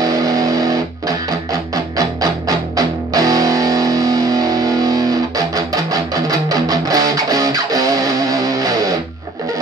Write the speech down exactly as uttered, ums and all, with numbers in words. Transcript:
(no speech)